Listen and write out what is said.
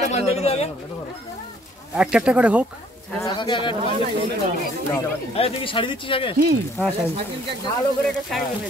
একটা একটা করে হোক। শাড়ি দিচ্ছিস আগে? হ্যাঁ, শাড়ি। ভালো করে একটা শাড়ি।